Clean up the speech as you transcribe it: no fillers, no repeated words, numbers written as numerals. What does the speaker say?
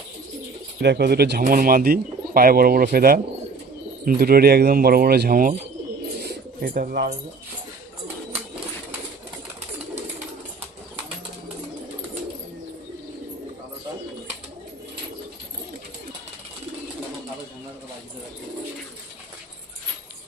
দেখো দুটো ঝামর মাদি, পায়ে বড় বড় ফেদা, দুটোরই একদম বড় বড় ঝামর। এটা লাল। কালোটা। কালো।